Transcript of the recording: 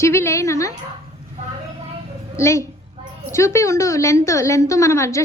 చివి లే నాన్న, లే చూపి ఉండు. లెంత్ మనం అడ్జస్ట్.